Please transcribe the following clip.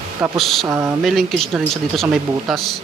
Tapos may linkage na rin siya dito sa may butas.